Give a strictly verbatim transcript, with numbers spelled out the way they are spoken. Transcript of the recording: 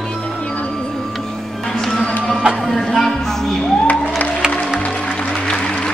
Cinematographer Nat Hamir.